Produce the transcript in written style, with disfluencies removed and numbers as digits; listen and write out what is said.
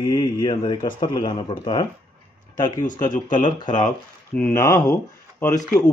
ये अंदर एक अस्तर लगाना पड़ता है ताकि उसका जो कलर ख़राब ना हो। और इसके।